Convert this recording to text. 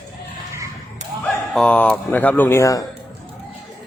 ออกนะครับลูกนี้ฮะ